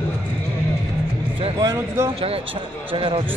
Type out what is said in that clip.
Спокоен от дзюдо? Чакай, чакай, Роче.